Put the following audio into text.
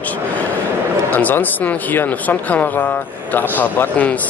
Ansonsten hier eine Frontkamera, da ein paar Buttons.